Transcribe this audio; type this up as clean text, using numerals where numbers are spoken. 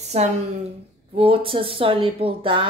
Some water soluble dye.